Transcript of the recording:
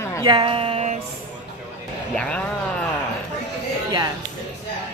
Yes. Yeah. Yes.